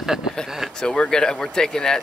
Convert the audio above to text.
So we're taking that.